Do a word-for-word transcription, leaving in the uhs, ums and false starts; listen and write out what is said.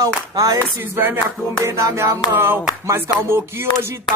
A esses vermes a comer na minha mão. Mas calmou que hoje tá.